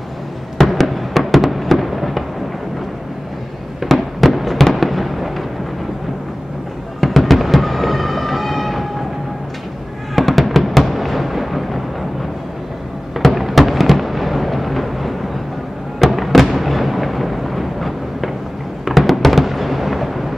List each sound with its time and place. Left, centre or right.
0.7 s fireworks: centre
3.8 s fireworks: centre
7.0 s music: centre
10.1 s fireworks: centre
13.3 s a sound: centre
16.0 s fireworks: centre